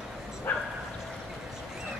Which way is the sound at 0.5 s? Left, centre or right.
Left.